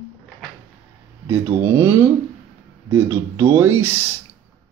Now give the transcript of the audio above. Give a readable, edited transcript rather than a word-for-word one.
Dedo 1, dedo 2.